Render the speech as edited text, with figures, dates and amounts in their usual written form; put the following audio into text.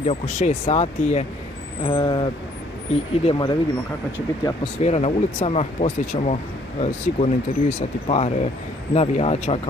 Oko 6 sati je i idemo da vidimo kakva će biti atmosfera na ulicama. Poslije ćemo sigurno intervjuisati par navijača.